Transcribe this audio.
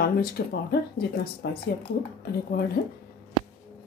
लाल मिर्च के पाउडर जितना स्पाइसी आपको रिक्वायर्ड है।